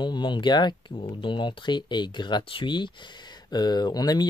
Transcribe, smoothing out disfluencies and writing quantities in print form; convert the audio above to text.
Manga, dont l'entrée est gratuite. On a mis